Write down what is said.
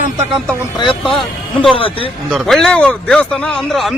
ಅಂತಕ್ಕಂಥ ಒಂದು ಪ್ರಯತ್ನ ಮುಂದುವರೆದೈತಿ. ಮುಂದುವರ್ದೈತಿ. ಒಳ್ಳೆ ದೇವಸ್ಥಾನ ಅಂದ್ರೆ.